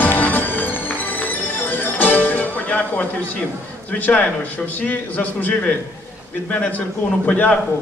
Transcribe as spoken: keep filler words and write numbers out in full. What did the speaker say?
Щиро подякувати всім. Звичайно, що всі заслужили від мене церковну подяку.